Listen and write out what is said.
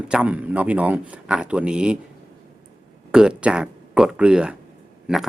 จ้ำเนาะพี่น้องตัวนี้ เกิดจากกรดเกลือ นะ